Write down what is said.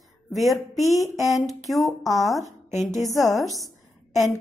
Where P and Q are integers and